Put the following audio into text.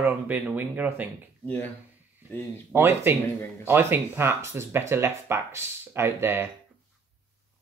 On being a winger, I think. Yeah. I think perhaps there's better left backs out there.